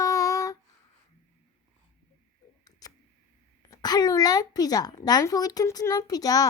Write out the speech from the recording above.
칼로레 피자. 난 속이 튼튼한 피자.